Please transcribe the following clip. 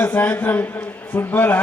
సాయంత్రం ఫుట్బాల్.